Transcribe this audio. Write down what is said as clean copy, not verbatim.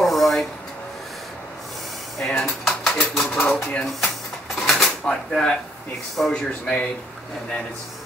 Polaroid, and it will go in like that. The exposure is made, and then it's